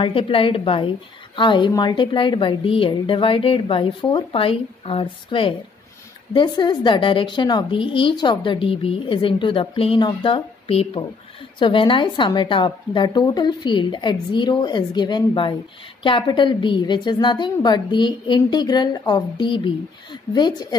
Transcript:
Multiplied by I multiplied by dl divided by 4 pi r square. This is the direction of the each of the dB is into the plane of the paper. So when I sum it up, the total field at 0 is given by capital B, which is nothing but the integral of dB, which